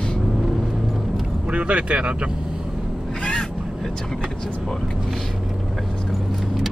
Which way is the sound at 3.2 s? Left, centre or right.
Centre.